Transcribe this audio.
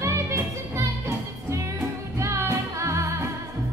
Baby, tonight, 'cause it's too darn hot.